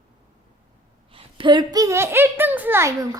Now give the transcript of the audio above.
별빛의 1등 슬라임은.